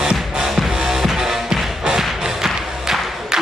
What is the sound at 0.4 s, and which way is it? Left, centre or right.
Music, centre.